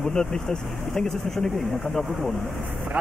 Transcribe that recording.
Wundert mich das. Ich denke, es ist eine schöne Gegend, man kann da gut wohnen. Ne?